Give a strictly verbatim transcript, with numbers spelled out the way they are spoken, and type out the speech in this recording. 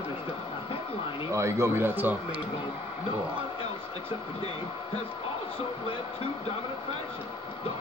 Oh, you got me that time. No one else except the game has also led two dominant factions.